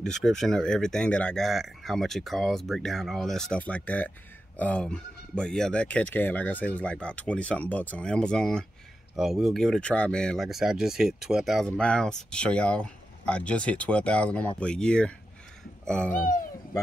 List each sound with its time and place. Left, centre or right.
0.0 s speech: centre
16.1 s speech: left